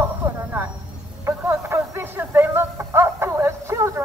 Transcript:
Or not, because positions they looked up to as children.